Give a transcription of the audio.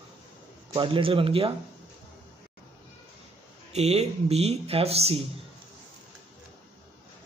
Quadrilateral बन गया ABFC।